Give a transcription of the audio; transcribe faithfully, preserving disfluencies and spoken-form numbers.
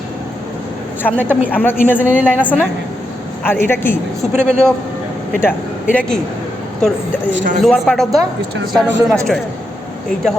সামনে একটা মি- আমরা ইমাজিনারি লাইন আছে না? আর এটা কি? Superior belly of এটা এটা কি তোর lower part of the sternocleidomastoid। এইটা।